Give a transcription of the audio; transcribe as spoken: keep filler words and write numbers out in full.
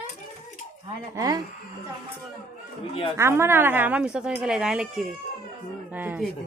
হ্যাঁ, আমার না, হ্যাঁ, আমার মিশা হয়ে ফেলে গায়ে লেখি। হ্যাঁ।